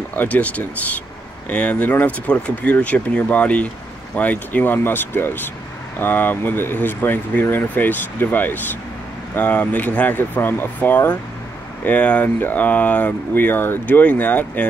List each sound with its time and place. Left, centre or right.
0.1 s speech: left